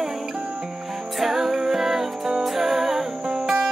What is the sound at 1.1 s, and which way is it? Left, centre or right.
Music, centre.